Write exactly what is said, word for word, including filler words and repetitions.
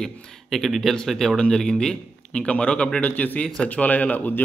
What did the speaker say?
ఇక్కడ డీటెయిల్స్ అయితే ఇవ్వడం జరిగింది. ఇంకా మరొక అప్డేట్ వచ్చేసి సచివాలయాల ఉద్యోగ.